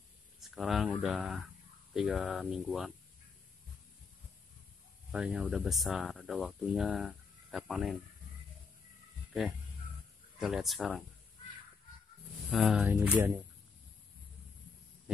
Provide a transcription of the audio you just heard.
Sekarang udah 3 mingguan. Kayaknya udah besar, udah waktunya kita panen. Oke, kita lihat sekarang. Nah, ini dia nih.